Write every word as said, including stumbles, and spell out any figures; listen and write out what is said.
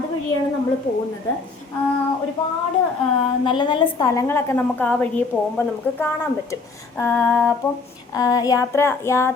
അതുവഴിയാണ് നമ്മൾ പോകുന്നത്. ഒരുപാട് നല്ല നല്ല സ്ഥലങ്ങളൊക്കെ നമുക്ക് ആ വഴിയെ പോകുമ്പോൾ നമുക്ക് കാണാൻ പറ്റും. അപ്പം യാത്ര.